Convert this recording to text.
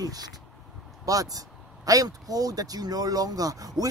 But I am told that you no longer wish.